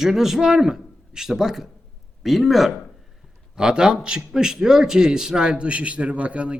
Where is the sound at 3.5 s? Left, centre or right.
Centre.